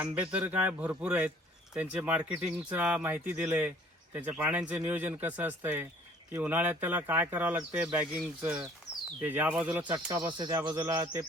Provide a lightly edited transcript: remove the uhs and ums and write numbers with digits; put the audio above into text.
आंबे तर काय भरपूर आहेत, त्यांचे मार्केटिंगचा माहिती दिलंय, त्यांच्या पाण्याचं नियोजन कसं असतंय, की उन्हाळ्यात त्याला काय करावं लागतंय बॅगिंगचं, ते ज्या बाजूला चटका बसते त्या बाजूला ते.